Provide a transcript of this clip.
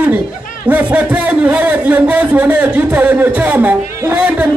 Wafuateni hawa viongozi wanaojiita wenye chama, muende.